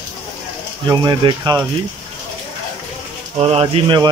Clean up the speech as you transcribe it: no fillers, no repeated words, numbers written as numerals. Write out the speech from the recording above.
जो मैं देखा अभी, और आज ही मैं।